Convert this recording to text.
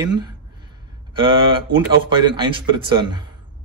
Und auch bei den Einspritzern.